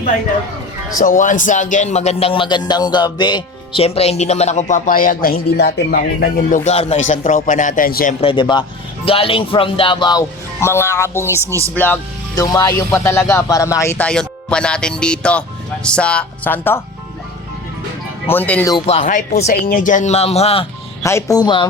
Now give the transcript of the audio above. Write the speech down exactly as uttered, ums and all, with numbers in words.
So once again, magandang magandang gabi. Siyempre, hindi naman ako papayag na hindi natin makunan yung lugar ng isang tropa natin. Siyempre, di ba? Galing from Davao, mga kabungisngis vlog, dumayo pa talaga para makita yung tropa natin dito sa Santo? Muntinlupa. Hi po sa inyo dyan, ma'am, ha? Hi po, ma'am.